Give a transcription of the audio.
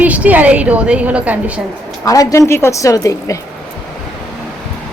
বৃষ্টি আর এই রোদ, এই হলো কন্ডিশন। আর একজন কি করছে চলো দেখবে।